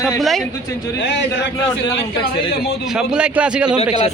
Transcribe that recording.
সবগুলাই? কিন্তু সেঞ্চুরি আপনার অরিজিনাল হোমটেক্সের। সবগুলাই ক্লাসিক্যাল হোমটেক্সের।